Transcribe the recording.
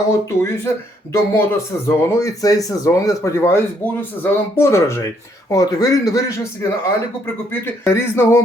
Готуюся до мотосезону, і цей сезон, я сподіваюся, буде сезоном подорожей. От, вирішив собі на Аліку прикупити різного.